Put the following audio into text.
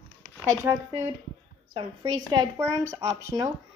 Hedgehog food, some freeze-dried worms, optional.